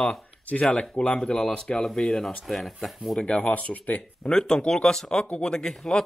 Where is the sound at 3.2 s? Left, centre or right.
Left.